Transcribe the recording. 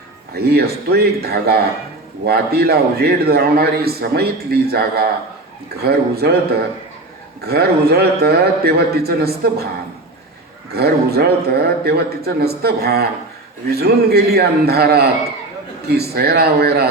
आई असतो एक धागा, वातीला उजेड लावणारी समईतली जागा. घर उजळतं, घर उजळतं तेव्हा तिचं नसतं भान, घर उजळतं तेव्हा तिचं नसतं भान. विझून गेली अंधारात की सैरावैरा.